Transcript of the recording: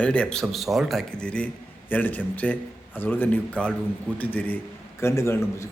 2 Epsom salt ಹಾಕಿದ್ದೀರಿ, 2 ಚಮಚೆ. ಅದರೊಳಗೆ ನೀವು ಕಾಲು ಕೂತಿದ್ದೀರಿ, ಕಣ್ಣುಗಳನ್ನು ಮುಚ್ಚಿ.